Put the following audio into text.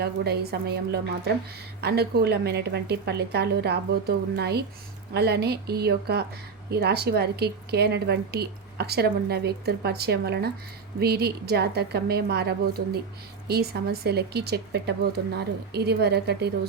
కూడా ఈ సమయంలో మాత్రం అనుకూలమైనటువంటి ఫలితాలు రాబోతూ ఉన్నాయి. అలానే ఈ రాశి వారికి కే అనేటువంటి అక్షరం ఉన్న వ్యక్తుల పరిచయం వలన వీరి జాతకమే మారబోతుంది. ఈ సమస్యలకి చెక్ పెట్టబోతున్నారు. ఇది వరకటి రోజు.